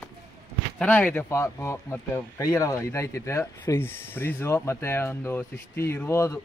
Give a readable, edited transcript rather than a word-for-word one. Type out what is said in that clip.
ಚೆನ್ನಾಗೈತೆ ಫಾಗು, ಮತ್ತೆ ಕೈಯೆಲ್ಲ ಇದಾಯ್ತೈತೆ. ಫ್ರೀಜು. ಮತ್ತೆ ಒಂದು 60 ಇರ್ಬೋದು.